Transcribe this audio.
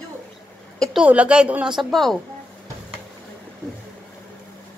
Ito, lagay doon ang sabaw.